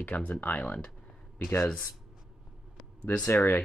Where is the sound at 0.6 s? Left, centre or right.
Left.